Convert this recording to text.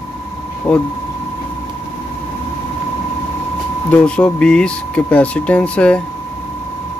और 220 कैपेसिटेंस है।